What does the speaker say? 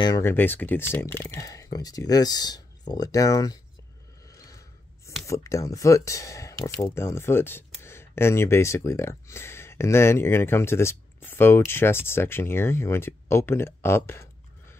And we're going to basically do the same thing. I'm going to do this, fold it down, flip down the foot, or fold down the foot, and you're basically there. And then you're going to come to this faux chest section here. You're going to open it up.